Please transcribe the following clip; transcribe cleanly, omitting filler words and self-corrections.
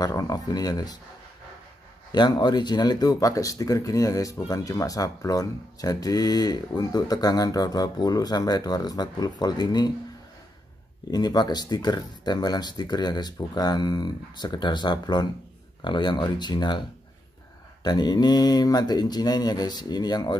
On off ini ya guys. Yang original itu pakai stiker gini ya guys, bukan cuma sablon. Jadi untuk tegangan 220 sampai 240 volt ini pakai stiker, tempelan stiker ya guys, bukan sekedar sablon kalau yang original. Dan ini made in China ini ya guys, ini yang